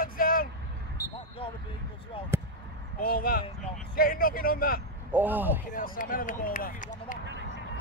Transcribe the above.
Hands down. Ball that. Get knocking on that. Oh. Fucking hell, Sam, hell of a ball that.